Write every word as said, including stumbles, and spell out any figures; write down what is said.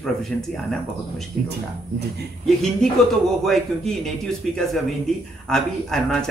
Proficiency आना बहुत मुश्किल होगा। ये हिंदी को तो वो हुआ है क्योंकि native speakers of Hindi अभी अरुणाचल।